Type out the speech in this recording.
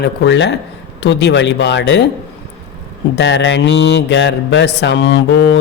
துதி வழிபாடு. தரணி கர்ப்ப சம்போ.